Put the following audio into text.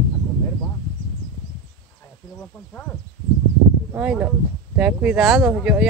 A comer va. Ay, aquí lo voy a encontrar. Ay, no. Ten cuidado. Yo ya.